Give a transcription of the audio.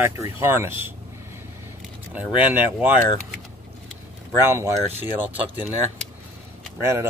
Factory harness. And I ran that wire, brown wire, see it all tucked in there? Ran it